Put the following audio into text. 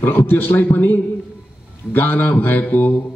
र त्यसलाई पनि गाना भएको।